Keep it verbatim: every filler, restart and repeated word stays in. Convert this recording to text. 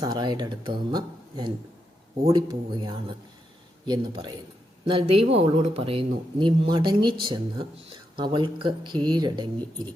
സാറായുടെ അടുത്ത് നിന്ന് ഞാൻ ഓടിപ്പോവുകയാണ് എന്ന് പറയുന്നു. എന്നാൽ ദൈവം അവളോട് പറയുന്നു, നീ മടങ്ങിച്ചെന്ന് അവൾക്ക് കീഴടങ്ങി ഇരിക്കുക.